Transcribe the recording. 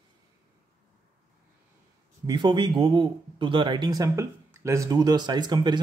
Before we go to the writing sample, let's do the size comparison.